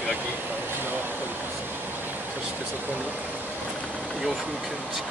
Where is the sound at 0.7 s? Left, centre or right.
Right.